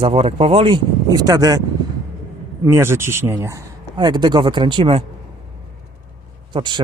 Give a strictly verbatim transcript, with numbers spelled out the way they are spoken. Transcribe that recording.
Zaworek powoli i wtedy mierzy ciśnienie. A jak gdy go wykręcimy, to trzyma.